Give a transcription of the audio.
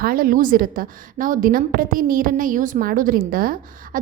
ಭಾಳ ಲೂಸ್ ಇರುತ್ತೆ. ನಾವು ದಿನಂಪ್ರತಿ ನೀರನ್ನು ಯೂಸ್ ಮಾಡೋದ್ರಿಂದ.